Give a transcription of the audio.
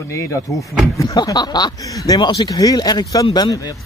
Nee, dat hoeft niet. Nee, maar als ik heel erg fan ben.